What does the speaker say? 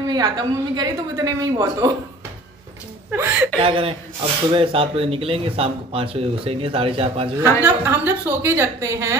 में ही आता। मम्मी कह रही तुम इतने में ही बहुत हो। क्या करें, अब सुबह 7 बजे निकलेंगे, शाम को 5 बजे घुसेंगे, 4:30-5 बजे। हम जब सो के जगते हैं।